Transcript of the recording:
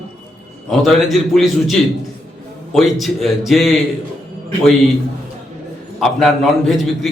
মমতা ব্যানার্জির পুলিশ উচিত ওই যে ওই আপনার ননভেজ বিক্রি।